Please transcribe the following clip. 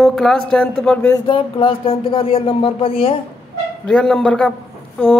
Class 10th पर based है, class 10th का रियल नंबर पर ही है, रियल नंबर का।